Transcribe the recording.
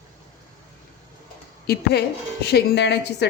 इथे शेंगदाण्याची चटणी.